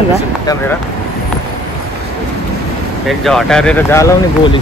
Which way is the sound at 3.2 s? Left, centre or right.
Centre.